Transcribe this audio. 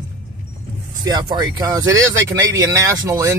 See how far he comes. It is a Canadian National.